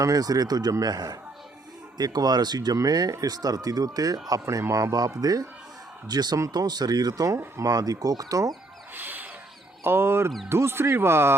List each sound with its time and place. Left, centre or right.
0.0 s speech: right
9.0 s a sound: right
9.8 s speech: right